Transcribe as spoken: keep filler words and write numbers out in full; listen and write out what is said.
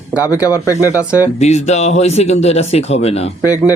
গাভী কি আবার প্রেগনেন্ট আছে? বীজ দেওয়া হয়েছে, কিন্তু এটা চেক হবে না। প্রেগনেন্ট।